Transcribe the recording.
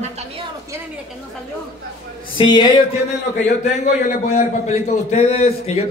Hasta miedo los tiene, mire que no salió. Si ellos tienen lo que yo tengo, yo les voy a dar el papelito a ustedes que yo